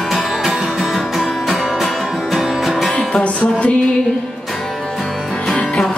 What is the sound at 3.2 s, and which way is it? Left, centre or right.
Music, left.